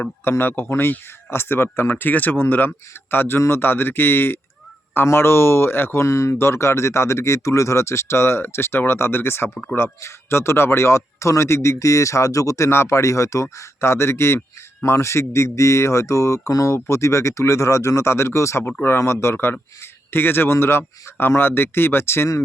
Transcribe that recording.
পারতাম না, কখনোই আসতে পারতাম না। ঠিক আছে বন্ধুরা, তার জন্য তাদেরকে আমারও এখন দরকার যে তাদেরকে তুলে ধরার চেষ্টা চেষ্টা করা, তাদেরকে সাপোর্ট করা যতটা পারি। অর্থনৈতিক দিক দিয়ে সাহায্য করতে না পারি হয়তো, তাদেরকে মানসিক দিক দিয়ে হয়তো কোনো প্রতিভাকে তুলে ধরার জন্য তাদেরকেও সাপোর্ট করা আমার দরকার। ঠিক আছে বন্ধুরা, আমরা দেখতেই পাচ্ছেন।